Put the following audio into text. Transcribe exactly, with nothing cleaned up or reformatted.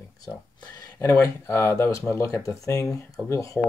So anyway, uh, that was my look at The Thing, a real horror.